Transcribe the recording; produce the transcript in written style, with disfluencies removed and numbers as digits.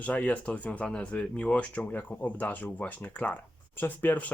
Że jest to związane z miłością, jaką obdarzył właśnie Klarę. Przez pierwsze